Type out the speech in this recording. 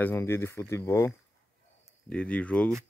Mais um dia de futebol, dia de jogo.